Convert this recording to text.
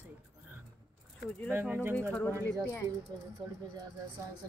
छोजिलो सोनू भी खरोच लेते हैं। थोड़ी बाजार।